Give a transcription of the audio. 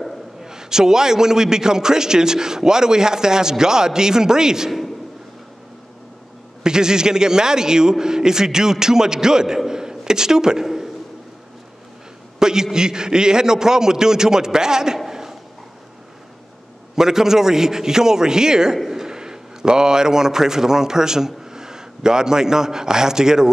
So why, when we become Christians, why do we have to ask God to even breathe? Because he's going to get mad at you if you do too much good. It's stupid. But you had no problem with doing too much bad. But it comes over, you come over here, oh, I don't want to pray for the wrong person. God might not. I have to get a